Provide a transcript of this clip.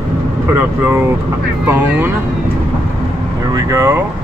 Put up the old phone. There we go.